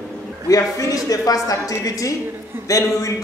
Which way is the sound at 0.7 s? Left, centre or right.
Left.